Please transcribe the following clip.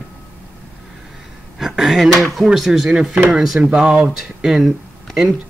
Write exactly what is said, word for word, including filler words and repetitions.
And then, of course, there's interference involved in, in.